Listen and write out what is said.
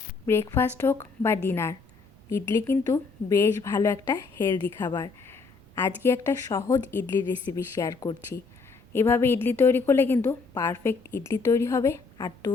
Breakfast হোক বা dinner, idli কিন্তু বেশ ভালো একটা হেলদি খাবার। আজকে একটা সহজ ইডলির রেসিপি শেয়ার করছি। এভাবে ইডলি তৈরি করলে কিন্তু পারফেক্ট ইডলি তৈরি হবে আর।